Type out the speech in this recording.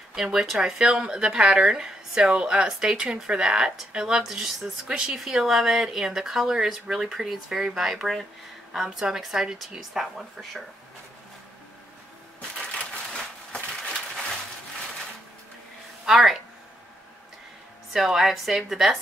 in which I film the pattern, so stay tuned for that. I love just the squishy feel of it, and the color is really pretty. It's very vibrant, so I'm excited to use that one for sure. Alright, so I've saved the best